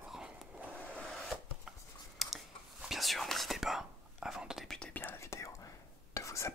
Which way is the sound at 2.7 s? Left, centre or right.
Centre.